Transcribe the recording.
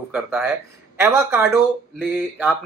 करता है। एवाकाडो ले आपने।